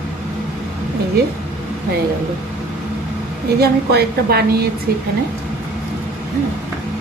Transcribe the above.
এই যে হয়ে গেল। এই যে আমি কয়েকটা বানিয়েছি এখানে। হ্যাঁ।